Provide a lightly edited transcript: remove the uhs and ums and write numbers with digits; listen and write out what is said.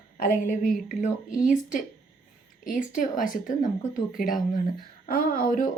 അല്ലെങ്കിൽ വീട്ടിലോ ഈസ്റ്റ് വശത്ത് നമുക്ക് തൂക്കിയിടാവുന്നതാണ്. ആ ഒരു.